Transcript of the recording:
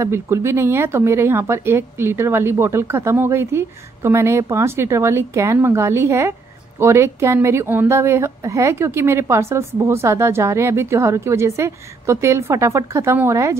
बिल्कुल भी नहीं है। तो मेरे यहाँ पर 1 लीटर वाली बोतल ख़त्म हो गई थी, तो मैंने 5 लीटर वाली can मंगा ली है और एक can मेरी on the way है, क्योंकि मेरे पार्सल्स बहुत ज़्यादा जा रहे हैं अभी त्योहारों की वजह से, तो तेल फटाफट ख़त्म हो रहा है।